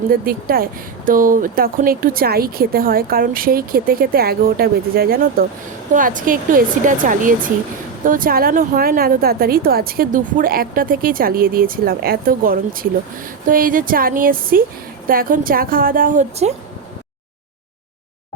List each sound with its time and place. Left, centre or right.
0.1 s speech: right